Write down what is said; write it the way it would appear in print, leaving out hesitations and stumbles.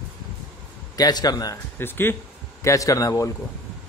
Catch करना है, risky catch करना है बॉल को।